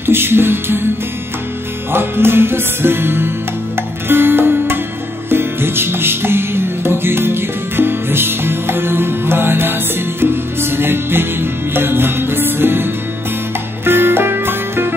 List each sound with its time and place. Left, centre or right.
0.0 s music: right
1.9 s music: right